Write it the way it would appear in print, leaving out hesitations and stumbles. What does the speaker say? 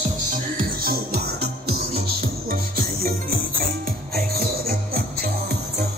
小时候玩的玻璃球，还有你最爱喝的大碴子。